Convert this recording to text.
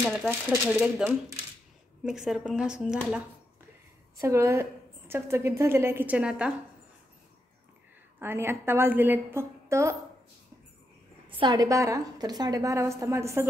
मला खडखडीत एकदम मिक्सर पण घासून झाला, सगळं चकचकीत झालेलं आहे किचन आता. आणि आत्ता वाजलेले आहेत फक्त 12:30. तर 12:30 वाजता माझं सगळं.